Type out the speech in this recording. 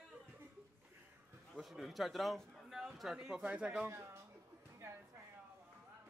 What you do? You turned it on? No. You turned the propane tank on? You gotta turn it all on.